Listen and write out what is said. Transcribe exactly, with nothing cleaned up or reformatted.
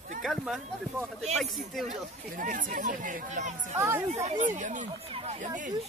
T'es calme, hein? T'es pas, t'es pas excité aujourd'hui. Mais le but, c'est pas moi qui l'a ramassé. C'est Yamine. Yamine.